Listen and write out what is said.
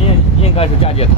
应该是嫁接。